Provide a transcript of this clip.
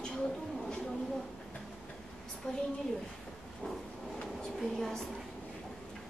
Сначала думала, что у него воспаление легких. Теперь ясно.